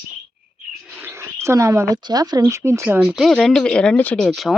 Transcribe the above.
So நாம் வச்ச French பீன்ஸில் வந்துட்டு ரெண்டு செடி வச்சோம்.